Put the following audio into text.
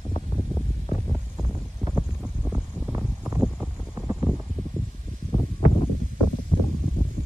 (no speech)